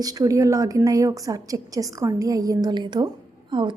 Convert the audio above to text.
Studio login అయ్యి ఒకసారి check చేసుకోండి అయ్యిందో లేదో.